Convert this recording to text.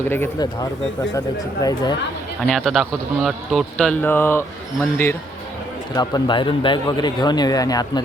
वगैरे घेतलं, 10 रुपये प्रसादाची प्राईज आहे. आणि आता दाखवतो तुम्हाला टोटल मंदिर. तर आपण बाहेरून बॅग वगैरे घेऊन येऊया आणि आतमध्ये.